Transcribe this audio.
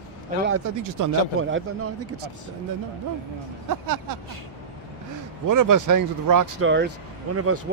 I think just on that point, I think it's no. One of us hangs with rock stars. One of us.